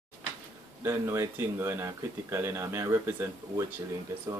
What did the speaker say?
Done know a thing going on critical, you know. Mi a represent fi Ochi Link, so.